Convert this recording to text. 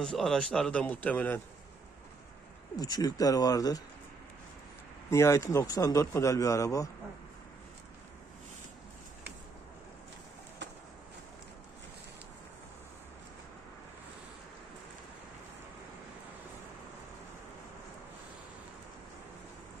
Araçlarda da muhtemelen bu çürükler vardır. Nihayetinde 94 model bir araba.